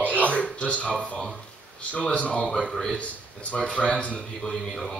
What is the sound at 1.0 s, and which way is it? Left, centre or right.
Speech, left.